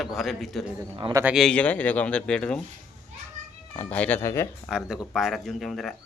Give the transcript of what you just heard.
ঘরের ভিতরে দেখো আমরা থাকি এই জায়গায়, দেখো আমাদের বেডরুম, আর ভাইরা থাকে। আর দেখো পায়রার জন্য আমাদের।